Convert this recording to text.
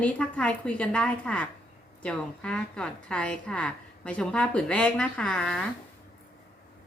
นี้ทักทายคุยกันได้ค่ะ จองผ้าก่อนใครค่ะ มาชมผ้าผืนแรกนะคะ